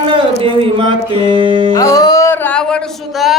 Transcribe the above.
देवी माते. अहो, रावण सुद्धा.